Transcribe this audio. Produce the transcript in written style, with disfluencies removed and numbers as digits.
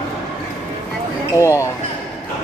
Oh.